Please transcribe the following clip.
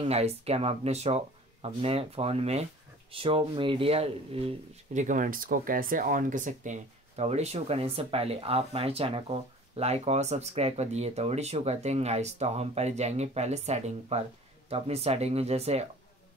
Guys कि हम अपने फ़ोन में show media recommends को कैसे ऑन कर सकते हैं। तो वीडियो शुरू करने से पहले आप हमारे चैनल को लाइक और सब्सक्राइब कर दिए। तो वीडियो शुरू करते हैं गाइस। तो हम पहले जाएंगे पहले सेटिंग पर। तो अपनी सेटिंग में जैसे